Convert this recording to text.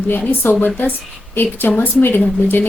आणि सोबतच 1 चमच मीठ घातलं, जेणे.